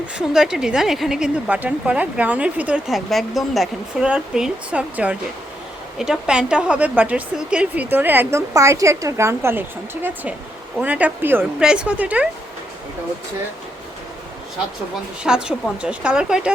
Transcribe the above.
খুব সুন্দর একটা ডিজাইন, এখানে কিন্তু বাটন করা, গ্রাউন্ডের ভিতরে থাকবে একদম। দেখেন floral print, সব জর্জেট। এটা প্যান্টটা হবে বাটার সিল্কের ভিতরে, একদম পার্টি একটা গাউন কালেকশন, ঠিক আছে? ওনাটা পিওর। প্রাইস কত এটার? এটা হচ্ছে 750। 750। কালার কয়টা?